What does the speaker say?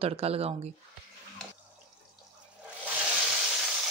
तड़का लगाऊंगी।